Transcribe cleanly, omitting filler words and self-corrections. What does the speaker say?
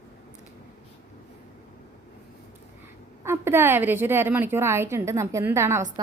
അപ്പോൾ ഇത് ആവറേജ് ഒരു അരമണിക്കൂർ ആയിട്ടുണ്ട്. നമുക്ക് എന്താണ് അവസ്ഥ.